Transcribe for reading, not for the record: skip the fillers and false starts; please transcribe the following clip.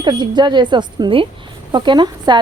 ఇక్కడ జిగ్జాగ్ చేసి వస్తుంది, ఓకేనా?